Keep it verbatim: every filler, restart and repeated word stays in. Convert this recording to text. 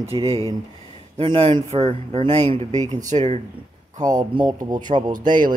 T D, and they're known for their name to be considered called Multiple Troubles Daily.